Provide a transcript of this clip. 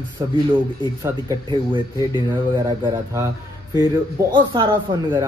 सभी लोग एक साथ इकट्ठे हुए थे, डिनर वगैरह करा था, फिर बहुत सारा फन करा।